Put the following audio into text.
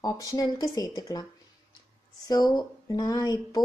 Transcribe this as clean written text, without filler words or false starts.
ஆப்ஷனலுக்கு சேர்த்துக்கலாம். ஸோ நான் இப்போது